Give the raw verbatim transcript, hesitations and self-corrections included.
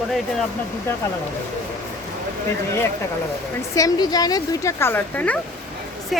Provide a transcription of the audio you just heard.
এটা আপনার দুটা কালার হবে, এই যে এই একটা কালার হবে। মানে সেম ডিজাইনের দুইটা কালার, তাই না?